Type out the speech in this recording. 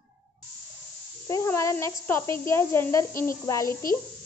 फिर हमारा next topic दिया है जेंडर इनइक्वालिटी।